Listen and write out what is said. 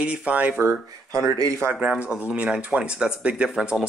85 or 185 grams on the Lumia 920, so that's a big difference, almost.